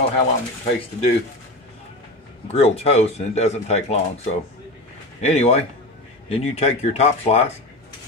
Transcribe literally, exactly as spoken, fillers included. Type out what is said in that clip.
How long it takes to do grilled toast, and it doesn't take long. So anyway, then you take your top slice.